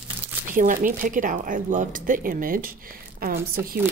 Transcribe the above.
He let me pick it out. I loved the image. So he would